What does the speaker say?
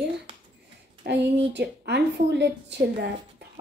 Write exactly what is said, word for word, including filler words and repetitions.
Now you need to unfold it till that.